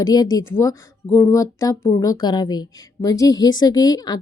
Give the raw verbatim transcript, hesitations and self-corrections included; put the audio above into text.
मर्यादित व गुणवत्तापूर्ण करावे. म्हणजे हे सगळे.